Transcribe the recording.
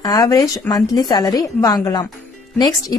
Average monthly salary வாங்கலாம். Next.